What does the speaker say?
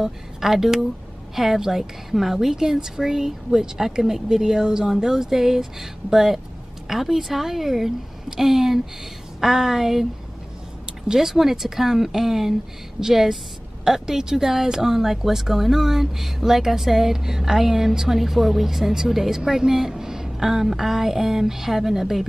I do have like my weekends free, which I can make videos on those days, but I'll be tired, and I just wanted to come and just update you guys on like what's going on. Like I said, I am 24 weeks and 2 days pregnant. I am having a baby.